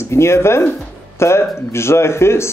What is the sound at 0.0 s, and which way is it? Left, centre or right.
Speech, left.